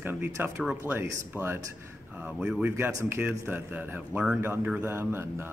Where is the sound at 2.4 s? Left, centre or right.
Centre.